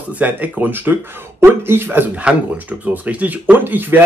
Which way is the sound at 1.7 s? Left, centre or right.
Right.